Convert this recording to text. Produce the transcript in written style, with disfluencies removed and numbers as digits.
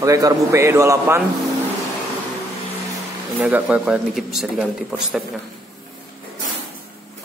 Oke, karbu PE28. Ini agak koyak-koyak dikit, bisa diganti per stepnya.